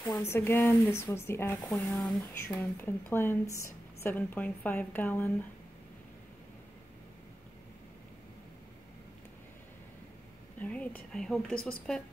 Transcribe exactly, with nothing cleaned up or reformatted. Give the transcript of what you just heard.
Once again, this was the Aqueon Shrimp and Plants seven point five gallon. Alright, I hope this was